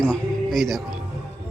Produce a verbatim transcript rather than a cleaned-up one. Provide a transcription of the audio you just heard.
এই দেখো।